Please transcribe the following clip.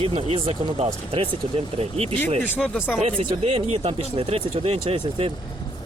Згідно із законодавством 31.3. І пішли. І пішло до самого кінця. 31 і там пішли. 31, 31.